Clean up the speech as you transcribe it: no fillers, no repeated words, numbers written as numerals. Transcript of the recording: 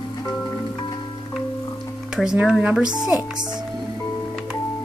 Prisoner number 6.